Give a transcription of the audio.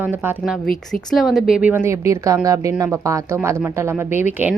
வந்து பார்த்தீங்கன்னா வீக் 6ல் வந்து பேபி வந்து எப்படி இருக்காங்க அப்படின்னு நம்ம பார்த்தோம். அது மட்டும் இல்லாமல் பேபிக்கு என்ன